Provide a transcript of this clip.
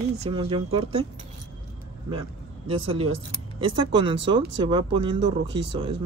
Hicimos ya un corte. Vean, ya salió esta. Esta con el sol se va poniendo rojizo. Es